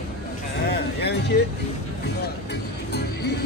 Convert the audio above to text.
Hə, yəni ki.